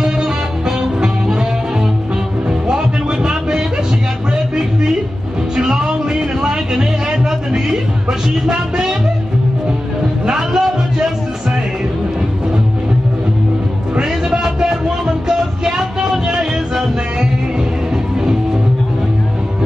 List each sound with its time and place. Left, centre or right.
0.0 s music: centre
2.7 s a sound: right
5.6 s music: centre
10.2 s music: centre
13.9 s music: centre